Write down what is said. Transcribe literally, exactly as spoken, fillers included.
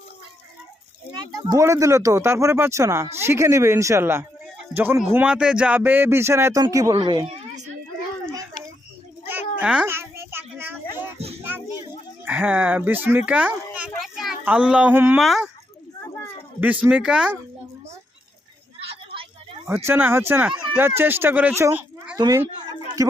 বলে দিল তো, তারপরে পাচ্ছ না, শিখে নিবে ইনশাল্লাহ। যখন ঘুমাতে যাবে বিছানায় তখন কি বলবে? হ্যাঁ হ্যাঁ, বিস্মিকা আল্লাহুম্মা বিস্মিকা। হচ্ছে না, হচ্ছে না, যা চেষ্টা করেছো তুমি। কি?